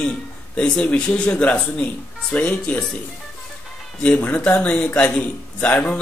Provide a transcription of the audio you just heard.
तैसे विशेष ग्रासुनी स्वयेची असे. जे म्हणता नये काही जाणू.